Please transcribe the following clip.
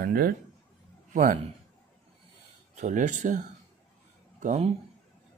101. So let's come.